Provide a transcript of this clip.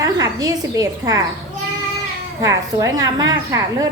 รหัส 21 ค่ะ ค่ะ สวยงามมากค่ะเลิศ